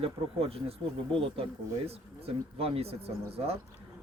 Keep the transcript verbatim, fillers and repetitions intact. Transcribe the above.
Для проходження служби було так колись, це два місяці назад.